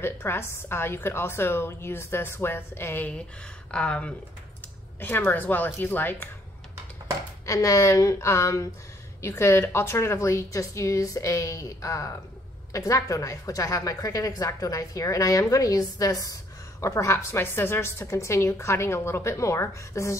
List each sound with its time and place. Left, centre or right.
0.0 s a woman's voice: left
3.7 s speech: centre
5.0 s speech: left
7.4 s a woman's voice: left
16.8 s a woman's voice: left